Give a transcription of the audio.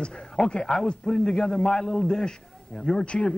Okay, I was putting together my little dish. Your champion.